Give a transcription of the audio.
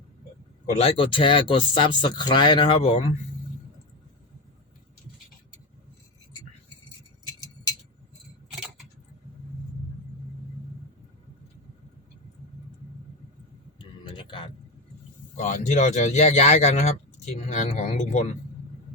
กดไลค์กดแชร์กด Subscribe นะครับผม บรรยากาศ ก่อนที่เราจะแยกย้ายกันนะครับ ทีมงานของลุงพล